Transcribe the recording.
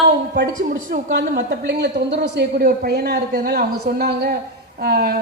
படித்து முடிச்சுட்டு உட்காந்து மற்ற பிள்ளைங்களை தொந்தரவு செய்யக்கூடிய ஒரு பையனாக இருக்கிறதுனால அவங்க சொன்னாங்க.